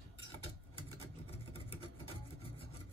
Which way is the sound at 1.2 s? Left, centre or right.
Left.